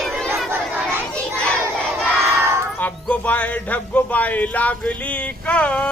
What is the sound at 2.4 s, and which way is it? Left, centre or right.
Music, right.